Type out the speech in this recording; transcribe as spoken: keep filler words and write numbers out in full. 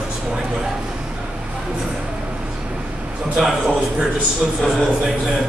This morning, but sometimes the Holy Spirit just slips those little things in.